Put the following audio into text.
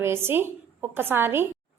వేసి ఒక్కసారి.